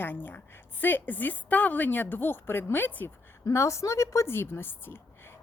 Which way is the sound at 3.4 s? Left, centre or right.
Left.